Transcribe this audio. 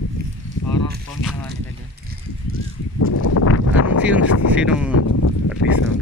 Horror po ang ginawa nila dyan. Anong sinong artista?